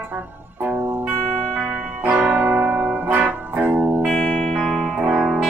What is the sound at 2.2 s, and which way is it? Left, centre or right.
Music, right.